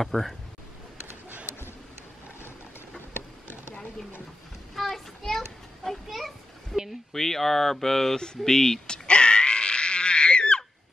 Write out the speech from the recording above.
Upper. We are both beat.